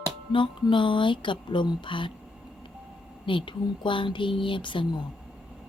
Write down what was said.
นกน้อยกับลมพัด ในทุ่งกว้างที่เงียบสงบ